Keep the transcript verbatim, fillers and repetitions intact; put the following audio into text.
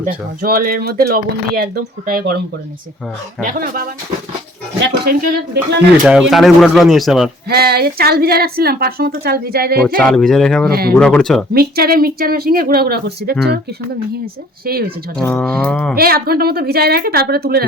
দেখো, জলের মধ্যে লবণ দিয়ে একদম ফুটায় গরম করে নিয়েছি। হ্যাঁ। দেখো না বাবা, দেখো সেদিনকে দেখলাম না। কি এটা চালের গুঁড়া টুড়া নিয়ে এসছে আবার? হ্যাঁ, এই চাল ভিজায় রাখছিলাম, পাঁচশো মতো চাল ভিজায় রেখে ও চাল ভিজে রেখে আবার হ্যাঁ। গুঁড়া করছো? মিক্সচারে মিক্সচার মেশিনে গুঁড়া গুঁড়া করছি। দেখছো কি সুন্দর মিহি হয়েছে, সেই হয়েছে ঝরঝরে। ও। এই আধ ঘন্টা মতো ভিজায় রাখে, তারপরে তুলে।